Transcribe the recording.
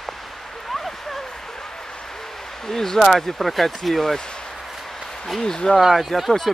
И сзади прокатилась. И сзади. А то все.